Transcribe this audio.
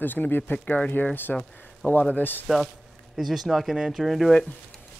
There's going to be a pick guard here, so a lot of this stuff is just not going to enter into it.